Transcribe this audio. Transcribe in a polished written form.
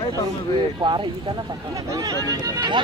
ପାର ହେଇଯିତା ନା ପାଖ।